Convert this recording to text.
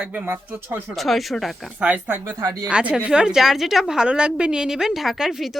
থাকবে মাত্র 600 টাকা। 600 টাকা। সাইজ থাকবে 38। আচ্ছা ভিউয়ার, যার যেটা ভালো লাগবে নিয়ে নেবেন। ঢাকার ভিতর।